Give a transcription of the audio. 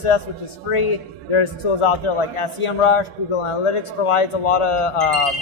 which is free. There's tools out there like SEMrush, Google Analytics provides a lot of